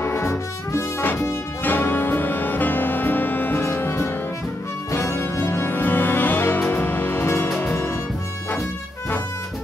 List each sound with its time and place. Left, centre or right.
0.0 s music: left